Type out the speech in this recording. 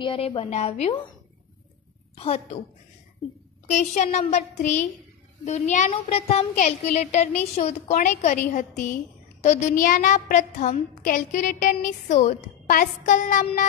નેપિયરે બનાવ્યું હતું. Question number 3, દુનિયાનું પ્રથમ કેલ્ક્યુલેટરની શોધ કોણે કરી હતી? તો દુનિયાના પ્રથમ કેલ્ક્યુલેટરની શોધ પાસ્કલ નામના